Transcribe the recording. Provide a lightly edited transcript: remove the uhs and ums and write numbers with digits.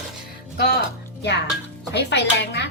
ก็อย่าใช้ไฟแรงนะ